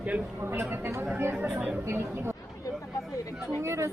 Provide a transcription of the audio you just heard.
종이를.